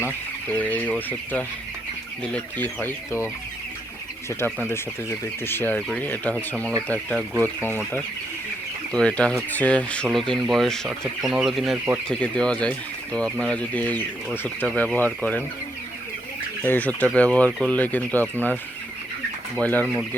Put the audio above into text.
না। তো এই ওষুধটা দিলে কি হয়, তো সেটা আপনাদের সাথে যদি একটু শেয়ার করি। এটা হচ্ছে মূলত একটা গ্রোথ প্রমোটার। তো এটা হচ্ছে 16 দিন বয়স, অর্থাৎ 15 দিনের পর থেকে দেওয়া যায়। তো আপনারা যদি এই ওষুধটা ব্যবহার করেন, এই ওষুধটা ব্যবহার করলে কিন্তু আপনার ব্রয়লার মুরগি।